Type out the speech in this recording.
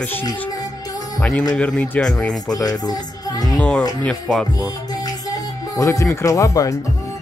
Тащить. Они, наверное, идеально ему подойдут. Но мне впадло. Вот эти микролабы,